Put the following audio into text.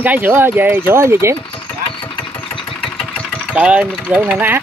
Cái sữa về chuyển. Trời ơi, rượu này nó ác.